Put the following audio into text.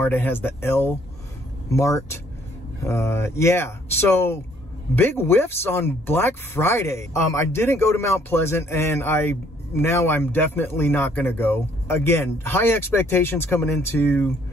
It has the L Mart. Yeah, so big whiffs on Black Friday. I didn't go to Mount Pleasant, and now I'm definitely not going to go. Again, high expectations coming into